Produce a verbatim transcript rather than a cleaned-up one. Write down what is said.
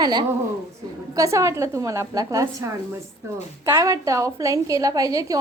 आल्या? हो हो सोबत. कसं वाटलं तुम्हाला आपला क्लास? छान, मस्त. काय वाटतं, ऑफलाईन केला पाहिजे की?